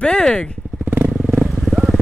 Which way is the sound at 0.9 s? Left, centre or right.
Right.